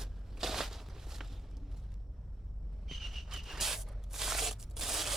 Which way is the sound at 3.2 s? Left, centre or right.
Centre.